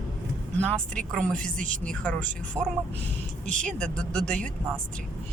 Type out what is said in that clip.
Настрій, крім фізичної хорошої форми, і ще додають настрій.